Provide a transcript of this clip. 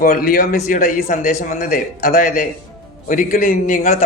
ഇപ്പോൾ ലിയോ മെസ്സിയുടെ ഈ സന്ദേശം വന്നത്. അതായത്, ഒരിക്കലും നിങ്ങൾ.